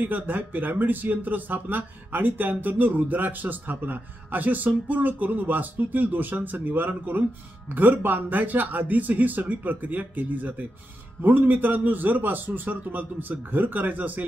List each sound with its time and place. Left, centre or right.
0.0 s speech: right